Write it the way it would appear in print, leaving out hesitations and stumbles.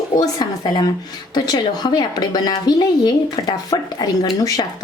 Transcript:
ઓછા મસાલામાં. તો ચલો, હવે આપણે બનાવી લઈએ ફટાફટ આ રીંગણનું શાક.